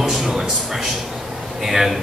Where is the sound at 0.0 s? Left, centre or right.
Centre.